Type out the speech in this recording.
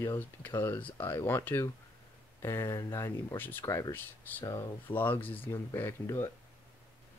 Because I want to, and I need more subscribers. So vlogs is the only way I can do it.